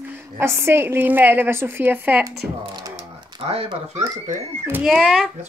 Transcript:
Og se lige, Malle, hvad Sofia fandt. Ej, var der flere tilbage? Ja. Jeg